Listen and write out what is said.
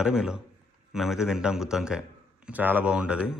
మీలో మేమైతే తింటాం గుత్తొంకాయ, చాలా బాగుంటుంది.